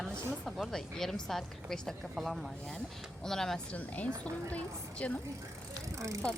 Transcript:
Anlaşılmazsa bu arada yarım saat 45 dakika falan var yani. Ona rağmen sıranın en sonundayız canım.